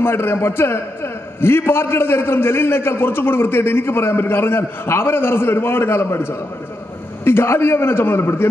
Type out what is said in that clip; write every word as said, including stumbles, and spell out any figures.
നന്നായിട്ടറിയാം. പക്ഷേ ഈ പാർട്ടിയുടെ ചരിത്രം ജലീലിനേക്കാൾ കുറച്ചും കൂടി വൃത്തിയായിട്ട് എനിക്ക് പറയാൻ പറ്റും. കാരണം ഞാൻ അവരെ ദർസിൽ ഒരുപാട് കാലം പഠിച്ചതാണ്. ഈ ഗാലിയവനെ ചുമതലപ്പെടുത്തി.